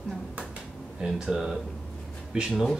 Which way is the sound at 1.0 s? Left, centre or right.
Centre.